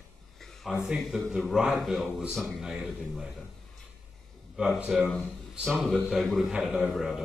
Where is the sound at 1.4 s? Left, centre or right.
Centre.